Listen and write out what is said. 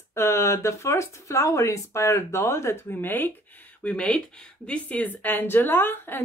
The first flower inspired doll that we made. This is Angela, and